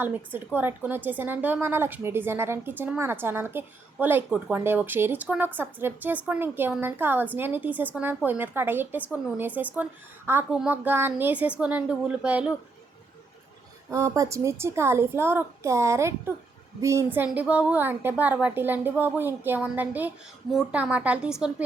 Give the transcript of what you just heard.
Mixed కూర పెట్టుకుని వచ్చేసానండి. మన లక్ష్మీ designer and kitchen మన ఛానల్కి ఓ లైక్ కొట్టుకోండి, ఒక షేర్ ఇచ్చుకోండి, ఒక సబ్స్క్రైబ్ చేసుకోండి. ఇంకేముందండి, కావాల్సినవి అన్నీ తీసేసుకున్నాను. పొయ్యి మీద కడాయి పెట్టేసుకొని నూనె వేసేసుకొని ఆకు మొగ్గ అన్నీ వేసేసుకోనండి. ఉల్లిపాయలు, పచ్చిమిర్చి, cauliflower, carrot, beans అండి బాబు, అంటే బరబటీలు అండి బాబు. ఇంకేముందండి, 3 టమాటాలు తీసుకొని.